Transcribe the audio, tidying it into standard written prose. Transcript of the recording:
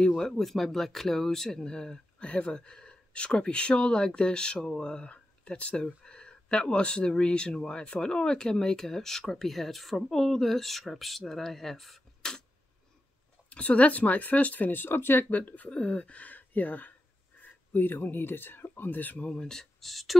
With my black clothes, and I have a scrappy shawl like this, so that was the reason why I thought, oh, I can make a scrappy hat from all the scraps that I have. So that's my first finished object, but yeah, we don't need it on this moment. It's too